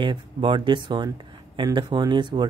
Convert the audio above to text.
I have bought this phone and the phone is working.